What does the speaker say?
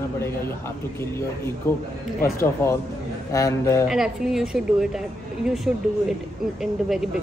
पड़ेगा। You have to kill your ego first of all and And actually you should do it in the very.